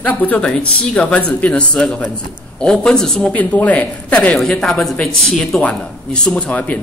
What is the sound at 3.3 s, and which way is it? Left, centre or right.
Speech, centre.